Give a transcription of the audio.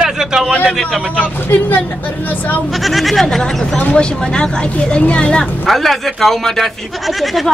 Zai kawo wanda zai taimake mu. Kuɗin nan da ƙar na samu. Jiya da aka samo shi mana, haka ake ɗan yara. Allah zai kawo madafi. Ake ta.